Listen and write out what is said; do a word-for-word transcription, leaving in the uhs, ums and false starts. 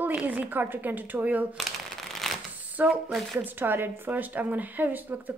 Really easy card trick and tutorial. So let's get started. First, I'm gonna have you select the